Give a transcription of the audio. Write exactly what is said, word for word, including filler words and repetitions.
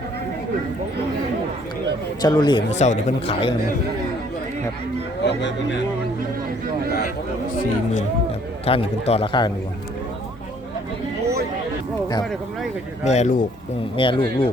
ชาลูเล่มื้อเช้านี่เพิ่นขายกัน ครับ สี่หมื่นครับท่านนี่เพิ่นต่อราคากันอยู่ ครับ แม่ลูกแม่ลูกลูก